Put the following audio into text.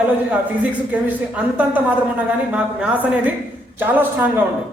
Biology, physics, chemistry అంతంత మాత్రం ఉన్నా కానీ మాకు మ్యాథ్స్ అనేది చాలా స్ట్రాంగ్గా ఉండే.